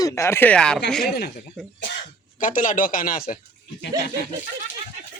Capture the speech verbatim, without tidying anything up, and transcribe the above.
अरे यार. का तुला डोका ना असं?